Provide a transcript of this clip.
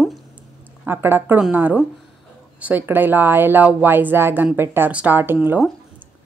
అక్కడక్కడ ఉన్నారు. సో ఇక్కడ ఇలా I love Vizag అని పెట్టారు స్టార్టింగ్లో.